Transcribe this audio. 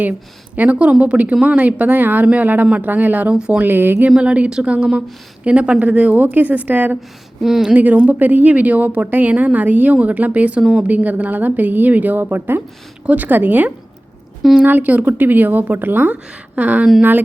எனக்கும் ரொம்ப பிடிக்குமா. ஆனால் இப்போ தான் யாருமே விளாட மாட்றாங்க, எல்லோரும் ஃபோன்லேயே கேம் விளையாடிக்கிட்டு இருக்காங்கம்மா. என்ன பண்ணுறது? ஓகே சிஸ்டர், இன்றைக்கி ரொம்ப பெரிய வீடியோவாக போட்டேன். ஏன்னா நிறைய உங்கள்கிட்டலாம் பேசணும் அப்படிங்கிறதுனால தான் பெரிய வீடியோவாக போட்டேன். கோச்சிக்காதீங்க. நாளைக்கு ஒரு குட்டி வீடியோவாக போட்டுடலாம். நாளைக்கு.